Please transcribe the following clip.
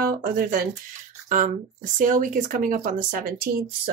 Other than sale week is coming up on the 17th, so.